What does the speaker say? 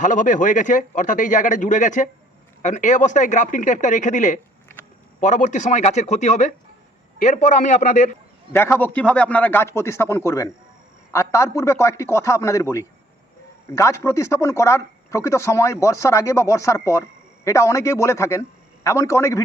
ভালোভাবে হয়ে গেছে, অর্থাৎ এই জায়গাটা জুড়ে গেছে। কারণ এই অবস্থায় গ্রাফটিং টেপটা রেখে দিলে পরবর্তী সময় গাছের ক্ষতি হবে। এরপর আমি আপনাদের দেখাবো কিভাবে আপনারা গাছ প্রতিস্থাপন করবেন। আর তার পূর্বে কয়েকটি কথা আপনাদের বলি। গাছ প্রতিস্থাপন করার প্রকৃত সময় বর্ষার আগে বা বর্ষার পর, এটা অনেকেই বলে থাকেন, এমনকি অনেক।